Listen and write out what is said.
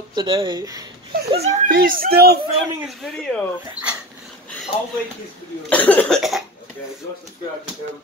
Today. He's still filming his video. I'll make his video. Okay, go subscribe to him.